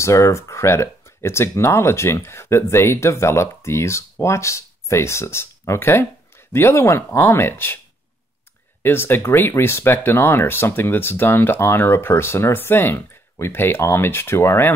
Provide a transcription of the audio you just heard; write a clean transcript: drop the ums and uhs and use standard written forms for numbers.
Deserve credit. It's acknowledging that they developed these watch faces, okay? The other one, homage, is a great respect and honor, something that's done to honor a person or thing. We pay homage to our